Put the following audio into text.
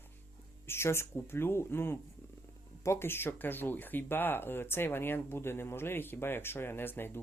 Щось куплю. Ну, поки що кажу, хіба цей варіант буде неможливий, хіба якщо я не знайду.